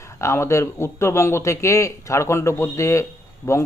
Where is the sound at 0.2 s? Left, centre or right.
Left.